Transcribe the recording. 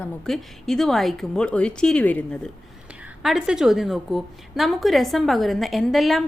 നമുക്ക് ഇത് വായിക്കുമ്പോൾ ഒരു ചിരി വരുന്നത്. അടുത്ത ചോദ്യം നോക്കൂ. നമുക്ക് രസം പകരുന്ന എന്തെല്ലാം